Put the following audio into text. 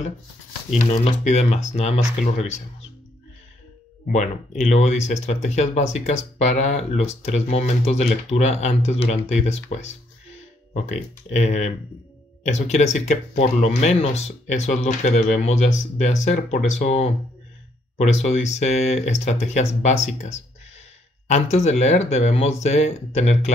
Y no nos pide más, nada más que lo revisemos. Bueno, y luego dice estrategias básicas para los tres momentos de lectura: antes, durante y después. Ok, eso quiere decir que por lo menos eso es lo que debemos de hacer, por eso dice estrategias básicas. Antes de leer debemos de tener